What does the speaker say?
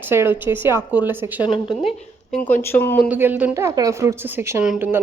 Side వచ్చేసి ఆకుకూరల section ఉంటుంది. ఇంకొంచెం ముందుకు వెళ్తుంటే అక్కడ ఫ్రూట్స్ సెక్షన్ ఉంటుంది.